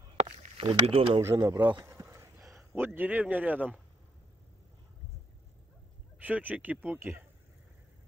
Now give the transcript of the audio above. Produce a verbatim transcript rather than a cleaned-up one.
Полбидона уже набрал. Вот деревня рядом. Все чики-пуки.